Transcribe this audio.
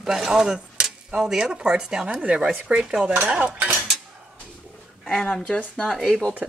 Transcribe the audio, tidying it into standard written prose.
But all the other parts down under there, but I scraped all that out, and I'm just not able to.